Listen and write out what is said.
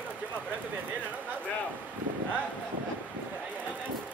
Não tinha uma branca e vermelha, não? Nada? Não. Hã?